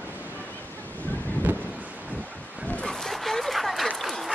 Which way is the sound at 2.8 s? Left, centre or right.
Centre.